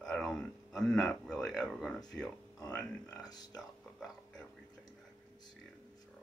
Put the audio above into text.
I'm not really ever going to feel unmessed up about everything I've been seeing for a